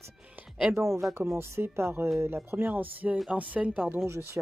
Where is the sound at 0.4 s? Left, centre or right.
Centre.